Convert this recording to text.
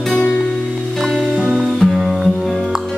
(no speech)